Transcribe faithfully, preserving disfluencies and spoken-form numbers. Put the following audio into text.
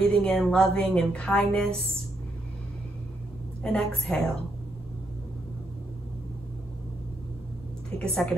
Breathing in loving and kindness, and exhale. Take a second.